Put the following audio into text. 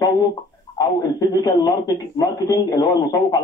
المسوق أو ال physical marketing اللي هو المسوق على.